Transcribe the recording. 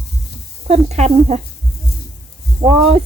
เพิ่นคันค่ะ โอ้ย